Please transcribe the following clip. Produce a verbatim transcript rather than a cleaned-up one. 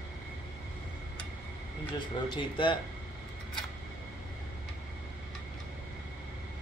And just rotate that.